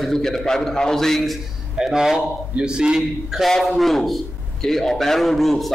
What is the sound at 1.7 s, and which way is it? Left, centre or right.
A man's voice, centre.